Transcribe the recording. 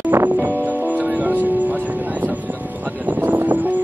कौन सा गाना बात करना हिसाब से तो हाथ।